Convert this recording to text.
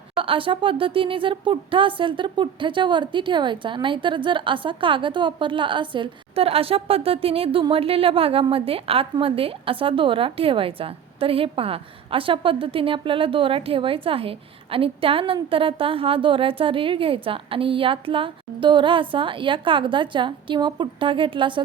अशा पद्धतीने जर पुठ्ठा असेल तर पुठ्ठ्याच्या वरती ठेवायचा, नाहीतर जर असा कागद वापरला असेल तर अशा पद्धतीने दुमडलेल्या भागामध्ये आतमध्ये असा दोरा ठेवायचा. तर हे पहा, अशा पद्धतीने आपल्याला दोरा ठेवायचा आहे. आणि त्यानंतर आता हा दोऱ्याचा रीळ घ्यायचा आणि यातला दोरा असा या कागदाच्या किंवा पुठ्ठा घेतला असेल.